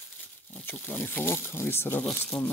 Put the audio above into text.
Majd csuklani fogok, ha visszaragasztom.